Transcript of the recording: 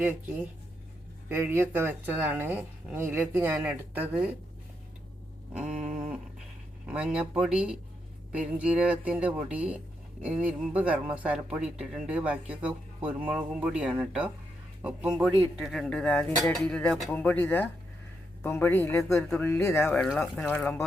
ആക്കി കഴുകിയൊക്കെ വെച്ചതാണ്. ഇതിലേക്ക് ഞാൻ എടുത്തത് മഞ്ഞപ്പൊടി, പെരുംജീരകത്തിന്റെ പൊടി, ഇരുമ്പ് ഗരം മസാലപ്പൊടി ഇട്ടിട്ടുണ്ട്. ബാക്കിയൊക്കെ കുരുമുളകും പൊടിയാണ് കേട്ടോ. ഉപ്പും പൊടി ഇട്ടിട്ടുണ്ട്. ഇതാ അതിന്റെ അടിയിൽ ഇതാ ഉപ്പും പൊടി, ഇതാ ഉപ്പും പൊടി. ഇതിലേക്ക് ഒരു തുള്ളി ഇതാ വെള്ളം, ഇങ്ങനെ വെള്ളം.